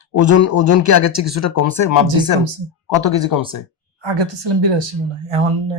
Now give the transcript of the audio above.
ওজন ওজন কি আগের চেয়ে কিছুটা কমছে? মাপ দিছেন? কত কেজি কমছে? আগে তো ছিলাম 82 মনে হয়, এখন।